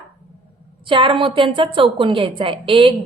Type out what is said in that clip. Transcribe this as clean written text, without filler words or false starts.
4 मोत्यांचा चौकोन घ्यायचा आहे. 1.